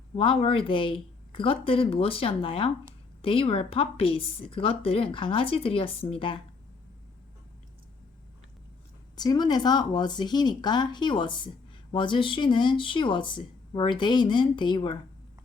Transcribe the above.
What were they? 그것들은 무엇이었나요? They were puppies. 그것들은 강아지들이었습니다. 질문에서 was he니까 he was, was she는 she was, were they는 they were.